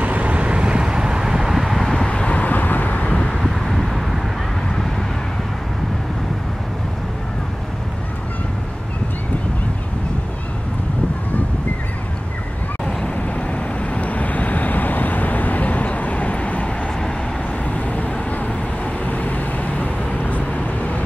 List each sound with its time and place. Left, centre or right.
0.0 s vehicle: right; by 1.9 s centre
2.0 s vehicle: left
3.2 s vehicle: centre
3.4 s vehicle: centre
13.0 s vehicle: left